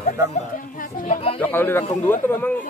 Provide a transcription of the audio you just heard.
Ya, kalau di Rangkong 2 tuh memang.